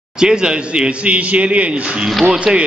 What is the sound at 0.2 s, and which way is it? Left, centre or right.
A man's voice, centre.